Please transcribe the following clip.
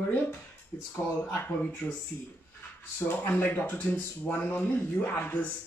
Aquarium. It's called Aquavitro Seed. So unlike Dr. Tim's one and only, you add this